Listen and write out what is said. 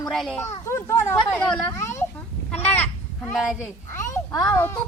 राहिले. तू तो नाव काय? कोणत्या गावला? खंडाळा. खंडाळाचे. हा हो, तू.